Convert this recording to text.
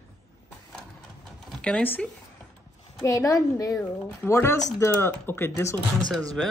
Can I see? They don't move. What else the... Okay, this opens as well.